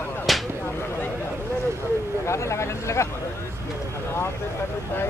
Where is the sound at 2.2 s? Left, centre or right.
Left.